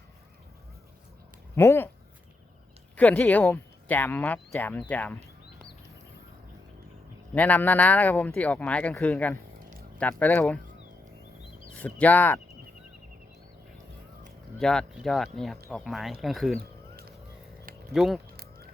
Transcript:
มุ้ง เคลื่อนที่ครับผมแจมครับแจมแจม แนะนำนาๆนะครับผมที่ออกหมายกลางคืนกัน จัดไปเลยครับผม สุดยอด ยอดยอดนี่ครับออกหมายกลางคืน ยุง